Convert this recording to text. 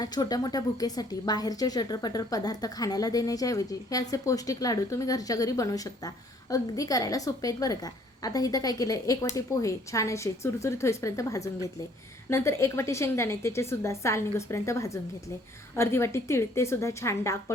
छोट्या मोठ्या भुकेसाठी बाहेरचे चटरपटर पदार्थ खाण्याला देण्याच्या ऐवजी हे असे पौष्टिक लाडू तुम्ही घरच्या घरी बनवू शकता. अगदी करायला सोपे आहेत बरं का. आता इथं काय केलं, एक वाटी पोहे छान असे चुरचुरीत होईपर्यंत भाजून घेतले. नंतर एक वाटी शेंगदाणे त्याचेसुद्धा साल निघूसपर्यंत भाजून घेतले. अर्धी वाटी तीळ ते सुद्धा छान डाग.